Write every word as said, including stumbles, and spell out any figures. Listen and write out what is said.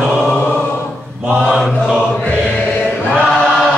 Morto per la